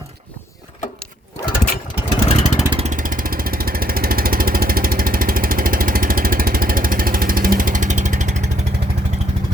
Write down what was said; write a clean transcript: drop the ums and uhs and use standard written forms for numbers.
(no speech)